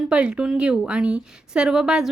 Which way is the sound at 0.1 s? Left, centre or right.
Centre.